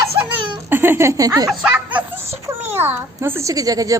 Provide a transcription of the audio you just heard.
Ama şapkası çıkmıyor. Nasıl çıkacak acaba?